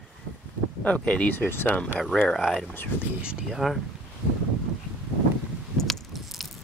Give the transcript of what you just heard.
Okay, these are some rare items for the HDR.